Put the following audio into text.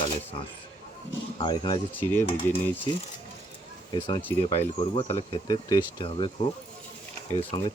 তালের শাঁস। আর এখানে আছে চিড়ে ভেজে নিয়েছি, এর সঙ্গে চিড়ে পাইল করবো, তাহলে খেতে টেস্ট হবে খুব। এর সঙ্গে।